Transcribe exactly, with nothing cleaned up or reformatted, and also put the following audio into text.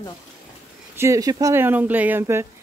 Je, je parlais en anglais un peu.